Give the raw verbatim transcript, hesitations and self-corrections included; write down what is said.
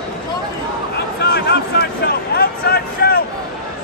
Outside, outside shelf, outside shelf.